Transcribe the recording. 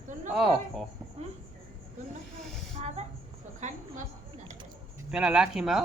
ઓહો. પેલા લાખીમાં.